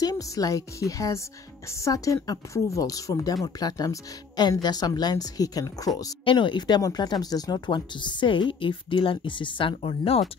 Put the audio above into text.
Seems like he has certain approvals from Diamond Platnumz and there's some lines he can cross. Anyway, if Diamond Platnumz does not want to say if Dylan is his son or not,